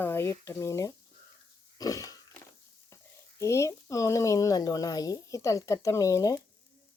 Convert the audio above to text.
ആയിട്ട മീൻ. ഈ 3 മീൻ നല്ലോണമായി. ഈ തൽക്കത്തെ മീൻ.